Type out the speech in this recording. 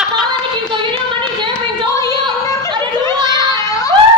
Salah nih Kim Soo Hyun yang mana, cewek yang cowok? Iya, ada dua.